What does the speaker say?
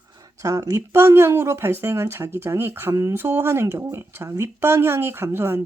자, 윗방향으로 발생한 자기장이 감소하는 경우에, 자, 윗방향이 감소한.